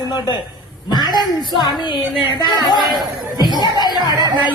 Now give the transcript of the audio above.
നിന്നോട്ടെ. മാടൻ സ്വാമി നേതാവേ. ധീരതയോടെ.